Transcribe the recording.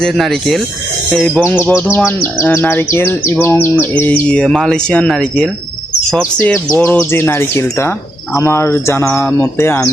নারিকেল, এই বঙ্গবর্ধমান নারিকেল এবং এই মালয়েশিয়ান নারিকেল সবচেয়ে বড় যে নারিকেলটা আমার জানা মতে।